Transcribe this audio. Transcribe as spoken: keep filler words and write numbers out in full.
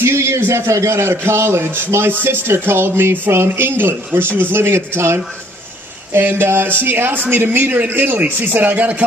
Few years after I got out of college, my sister called me from England, where she was living at the time, and uh, she asked me to meet her in Italy. She said, I gotta come.